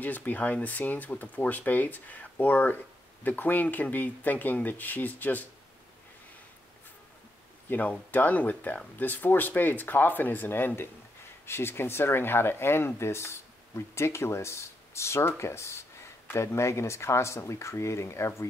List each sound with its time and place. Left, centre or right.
0.0 s speech: left
7.7 s speech: left